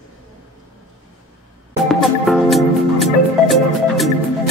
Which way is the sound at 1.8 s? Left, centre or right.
Centre.